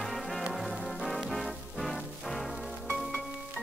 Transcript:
(no speech)